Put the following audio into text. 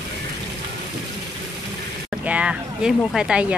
Thịt gà với mua khoai tây về.